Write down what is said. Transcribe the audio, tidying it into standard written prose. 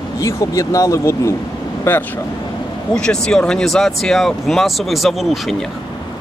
Їх об'єднали в одну. Перша – участь і організація в масових заворушеннях.